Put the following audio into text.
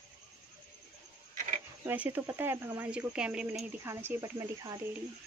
वैसे तो पता है भगवान जी को कैमरे में नहीं दिखाना चाहिए, बट मैं दिखा दे रही हूँ।